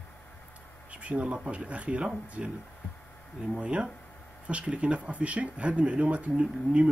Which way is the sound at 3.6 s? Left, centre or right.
Right.